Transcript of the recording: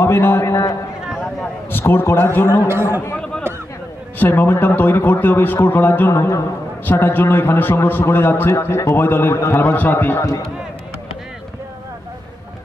হবে না স্কোর করার জন্য, সেই মোমেন্টাম তৈরি করতে হবে স্কোর করার জন্য, সেটার জন্য এখানে সংঘর্ষ করে যাচ্ছে উভয় দলের খেলোয়াড় সাথী।